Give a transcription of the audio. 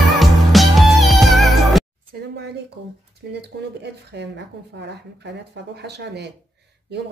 السلام عليكم، نتمنى تكونوا بألف خير. معكم فرح من قناة فروحه شانيل. اليوم.